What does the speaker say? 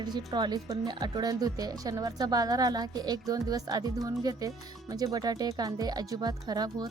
Trolleys पण मी आठवड्याला धुते. शनिवारचा बाजार आला की 1-2 दिवस आधी धुवून घेते, म्हणजे बटाटे कांदे अजिबात खराब होत.